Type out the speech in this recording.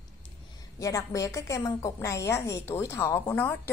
Và đặc biệt cái cây măng cụt này á, thì tuổi thọ của nó.